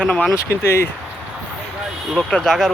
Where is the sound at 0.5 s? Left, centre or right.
Left.